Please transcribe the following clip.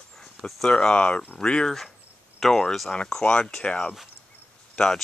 The rear doors on a quad cab Dodge.